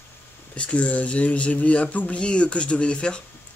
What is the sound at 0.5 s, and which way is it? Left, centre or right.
Speech, left.